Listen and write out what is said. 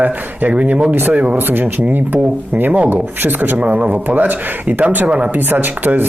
Jakby nie mogli sobie po prostu wziąć NIP-u, nie mogą. Wszystko trzeba na nowo podać i tam trzeba napisać, kto jest.